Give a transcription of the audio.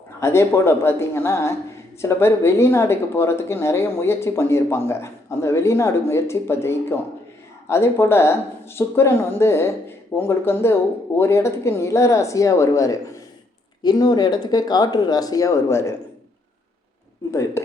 அதே போல் பார்த்திங்கன்னா சில பேர் வெளிநாடுக்கு போகிறதுக்கு நிறைய முயற்சி பண்ணியிருப்பாங்க. அந்த வெளிநாடு முயற்சி இப்போ ஜெயிக்கும். அதே போல் சுக்கிரன் வந்து உங்களுக்கு வந்து ஒரு இடத்துக்கு நில ராசியாக வருவார், இன்னொரு இடத்துக்கு காற்று ராசியாக வருவார். இந்த